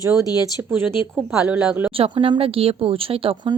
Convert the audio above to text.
পুজোও দিয়েছি, পুজো দিয়ে খুব ভালো লাগলো। যখন আমরা গিয়ে পৌঁছাই তখন।